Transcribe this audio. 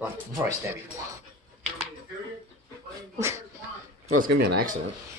Before I stab you. Well, it's going to be an accident.